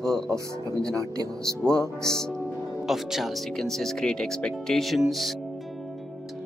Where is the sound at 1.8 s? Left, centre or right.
Left.